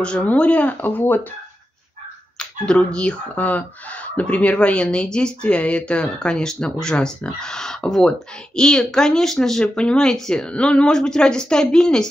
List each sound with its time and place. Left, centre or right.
0.0 s speech: left
2.3 s speech: centre
3.3 s speech: left; by 12.1 s centre